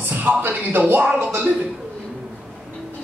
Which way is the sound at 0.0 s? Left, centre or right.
Right.